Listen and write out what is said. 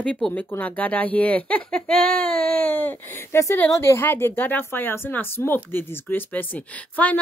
People, make una gather here. They say they no dey hide, they gather fire. Say na smoke dey disgrace person. Final.